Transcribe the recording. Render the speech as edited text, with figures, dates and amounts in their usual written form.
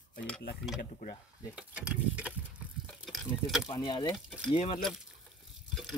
और ये एक लकड़ी का टुकड़ा, देख नीचे से पानी आ रहा है। ये मतलब।